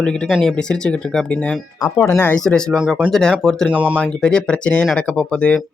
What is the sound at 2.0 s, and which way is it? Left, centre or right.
Speech, left.